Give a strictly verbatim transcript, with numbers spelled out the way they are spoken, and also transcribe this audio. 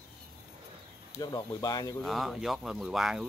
Giót đọt mười ba nha cô chú. Đó, giót lên mười ba.